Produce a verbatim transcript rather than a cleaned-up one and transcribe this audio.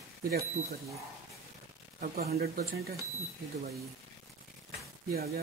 फिर F two करिए, आपका हंड्रेड परसेंट है, इसे दबाइए, ये आ गया।